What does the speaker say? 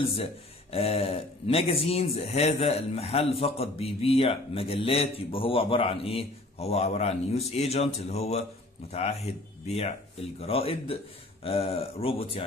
Magazines، هذا المحل فقط بيبيع مجلات، يبقى هو عبارة عن إيه؟ هو عبارة عن news agent اللي هو متعهد بيع الجرائد. روبوت يعني.